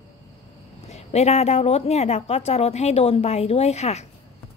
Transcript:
เวลาดาวรดเนี่ยดาวก็จะรดให้โดนใบด้วยค่ะ